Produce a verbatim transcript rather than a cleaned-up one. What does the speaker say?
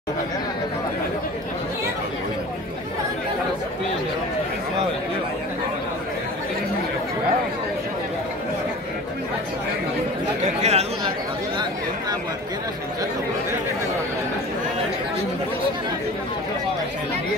Es que la duda, la duda entra cualquiera sensato.